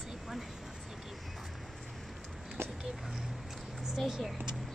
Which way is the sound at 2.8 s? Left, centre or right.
Centre.